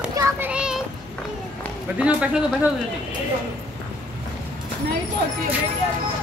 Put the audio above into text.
Chocolate. पैसा दो, पैसा दो। नहीं तो होती है।